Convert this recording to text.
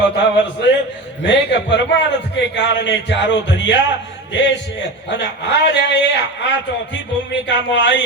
ચોથા વર્ષે મેઘ પરમાર્થ કે કારણે ચારો દરિયા દેશ અને આ ચોથી ભૂમિકામાં આવી.